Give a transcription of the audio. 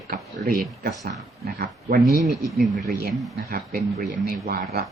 กับเหรียญกษาปณ์นะครับ วันนี้มีอีกหนึ่งเหรียญนะครับ เป็นเหรียญในวาระ